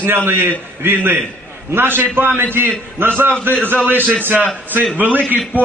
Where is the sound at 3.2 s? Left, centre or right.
Right.